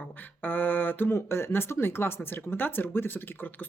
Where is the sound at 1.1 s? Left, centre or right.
Left.